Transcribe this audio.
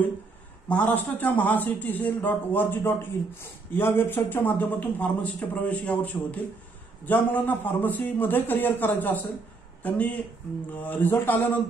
महाराष्ट्राच्या mahacetcell.org.in या वेबसाईटच्या माध्यमातून फार्मसीचे प्रवेश यावर्षी होतील. ज्या मुलांना फार्मसीमध्ये करिअर करायचं असेल त्यांनी रिझल्ट आल्यानंतर.